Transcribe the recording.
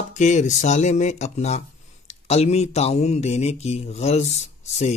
आपके रिसाले में अपना कलमी ताउन देने की गर्ज़ से।